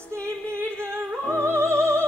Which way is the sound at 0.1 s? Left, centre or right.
Right.